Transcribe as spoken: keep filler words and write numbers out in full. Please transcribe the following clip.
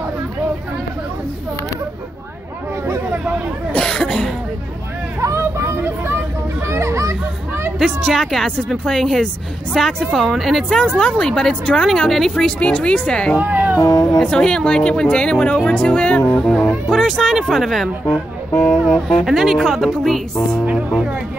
This jackass has been playing his saxophone, and it sounds lovely, but it's drowning out any free speech we say. And so he didn't like it when Dana went over to it, put her sign in front of him. And then he called the police.